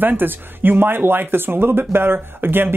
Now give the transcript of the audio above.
Aventus, you might like this one a little bit better, again,